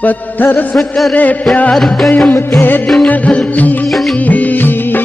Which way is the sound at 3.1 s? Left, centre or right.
Left.